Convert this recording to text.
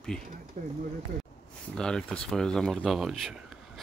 Darek to swoje zamordował dzisiaj.